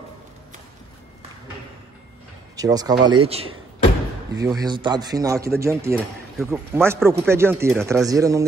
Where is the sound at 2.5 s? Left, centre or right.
Centre.